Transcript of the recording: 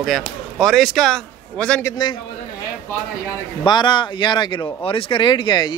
हो गया। और इसका वज़न कितने? 12-11 किलो। और इसका रेट क्या है जी?